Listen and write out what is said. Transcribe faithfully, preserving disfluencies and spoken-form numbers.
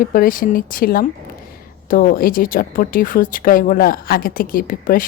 Preparation নিচ্ছিলাম। তো এই যে চটপটি, ফুচকা এগুলো আগে থেকে প্রিপারেশন।